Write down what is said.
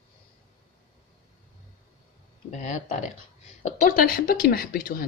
بهذه الطريقة. الطول تاع الحبة كيما حبيتوها.